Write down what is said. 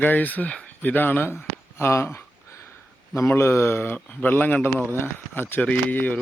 Guys, ഇതാണ് ആ നമ്മൾ വെള്ളം കണ്ടെന്ന് പറഞ്ഞാൽ ആ ചെറിയൊരു.